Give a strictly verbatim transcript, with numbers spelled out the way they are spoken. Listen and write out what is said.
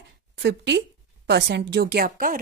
Fifty percent, जो कि आपका।